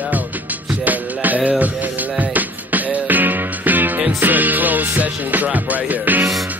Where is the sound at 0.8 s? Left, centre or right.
Right.